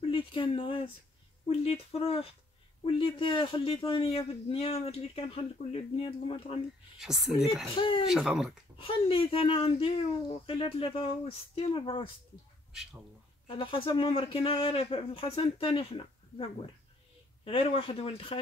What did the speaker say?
وليت كنعس، وليت فرحت، وليت خليت عينيا في الدنيا، ما تليت كنخلي كل الدنيا ظلمات عندي. شحال السن ديالك الحاج؟ شحال في عمرك؟ خليت أنا عندي وقيله 63 64. ما شاء الله. على حسب ما مركنا غير في الحسن الثاني حنا زاكورة، غير واحد ولد خالي.